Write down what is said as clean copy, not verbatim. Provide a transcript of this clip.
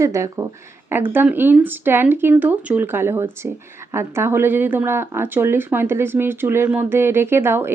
দেখো একদম ইনস্ট্যান্ট কিন্তু চুল কালো হচ্ছে। আর তাহলে যদি তোমরা 40-45 মিনিট চুলের মধ্যে রেখে দাও।